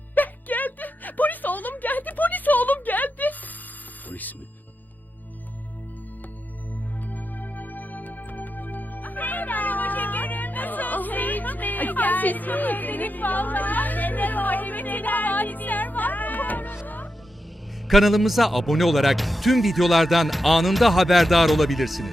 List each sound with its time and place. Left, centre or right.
0.1 s music: left
7.1 s music: left
17.8 s a man's voice: centre